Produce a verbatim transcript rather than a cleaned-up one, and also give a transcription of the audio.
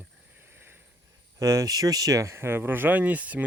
Е, Що ще? Е, Врожайність.